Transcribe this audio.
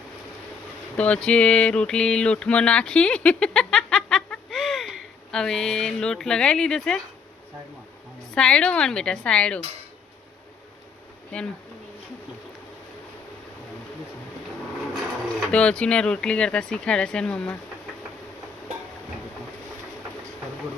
તો હજી રોટલી લોટમાં નાખી, હવે લોટ લગાવી લીધો છે. સાઈડો વાણ બેટા, સાઈડો. તો અચુને રોટલી કરતા શીખાડે છે ને મમ્મા.